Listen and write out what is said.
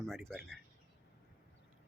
மாடி பாருங்கள்.